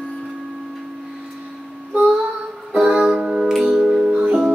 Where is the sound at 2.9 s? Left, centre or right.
Right.